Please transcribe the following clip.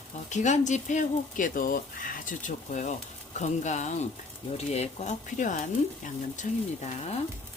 기관지 폐호흡계도 아주 좋고요. 건강 요리에 꼭 필요한 양념청입니다.